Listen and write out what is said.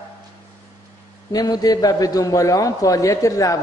نموده و به دنبال آن فعالیت.